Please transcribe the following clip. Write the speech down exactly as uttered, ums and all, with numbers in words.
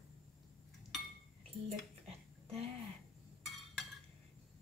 Look at that.